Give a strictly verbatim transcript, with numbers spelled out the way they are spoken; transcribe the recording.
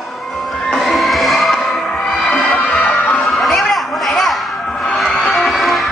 คนนี้ไหมเนี่ยคนไหนเนี่ย